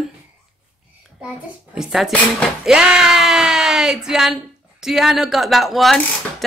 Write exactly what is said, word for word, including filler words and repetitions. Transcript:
Is Daddy gonna get? Yay! Gianna, Gianna got that one.